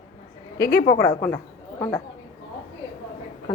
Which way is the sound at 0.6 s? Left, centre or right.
Left.